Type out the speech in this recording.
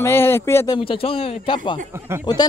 Me dije, descuídate, muchachón, escapa. Usted